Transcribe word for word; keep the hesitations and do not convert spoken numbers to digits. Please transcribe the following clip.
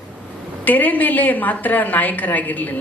ತೆರೆ ಮೇಲೆ ಮಾತ್ರ ನಾಯಕರಾಗಿರಲಿಲ್ಲ.